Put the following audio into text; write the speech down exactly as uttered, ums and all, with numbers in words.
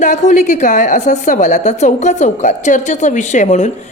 दाखवले की काय, असा सवाल आता चौका चौकात चर्चेचा विषय म्हणून.